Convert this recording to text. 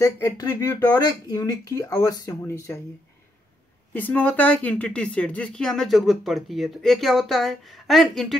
एक एट्रीब्यूट और एक यूनिक की अवश्य होनी चाहिए। इसमें होता है कि एंटिटी सेट जिसकी हमें जरूरत पड़ती है, तो ये क्या होता है, एंड।